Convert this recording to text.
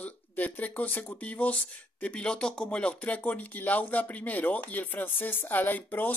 de tres consecutivos de pilotos como el austriaco Niki Lauda primero y el francés Alain Prost.